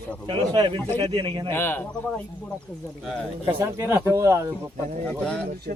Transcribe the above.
त्याला सोयाबीनचं काय देणं घेणं आहे? कशाला ते राहतं?